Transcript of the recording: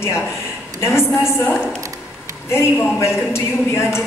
India. Namaskar, sir. Very warm welcome to you. We are